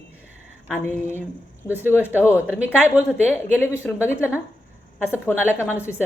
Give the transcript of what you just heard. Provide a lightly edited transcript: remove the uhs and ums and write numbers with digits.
आणि दुसरी गोष्ट, हो, तर मी काय बोलत होते, गेले विसरून. बघितलं ना, असं फोन आला का माणूस विसर.